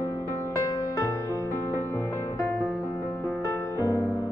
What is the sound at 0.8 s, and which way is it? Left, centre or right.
Music, left.